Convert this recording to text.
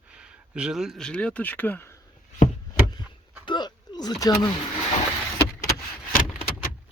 Жилеточка. Так, затягнув.